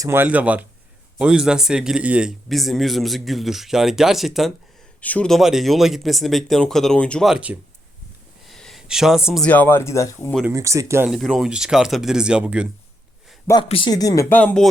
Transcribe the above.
İhtimali de var. O yüzden sevgili EA, bizim yüzümüzü güldür. Yani gerçekten şurada var ya, yola gitmesini bekleyen o kadar oyuncu var ki. Şansımız yaver gider. Umarım yüksek genli bir oyuncu çıkartabiliriz ya bugün. Bak bir şey diyeyim mi? Ben bu